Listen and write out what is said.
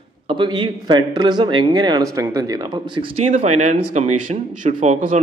അപ്പോൾ ഈ ഫെഡറലിസം എങ്ങനെയാണ് സ്ട്രെങ്തൻ ചെയ്യുന്നത്? അപ്പം 16th Finance Commission should focus on.